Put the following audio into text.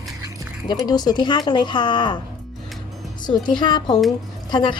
เดี๋ยวไปดูสูตรที่ 5 กันเลยค่ะ สูตรที่ 5 ผงธนา